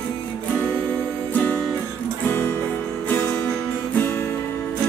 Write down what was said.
(no speech)